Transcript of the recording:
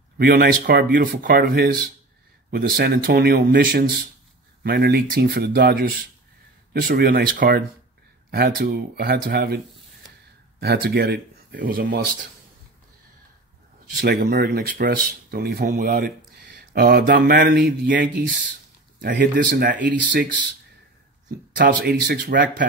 Real nice card, beautiful card of his with the San Antonio Missions, minor league team for the Dodgers. Just a real nice card. I had to have it. I had to get it. It was a must. Just like American Express, don't leave home without it. Don Mattingly, the Yankees. I hit this in that 86, Topps 86 rack pack.